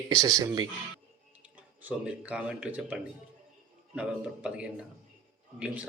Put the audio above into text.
SSMB. So మీరు కామెంట్లో చెప్పండి, నవంబర్ 15న గ్లిమ్స్.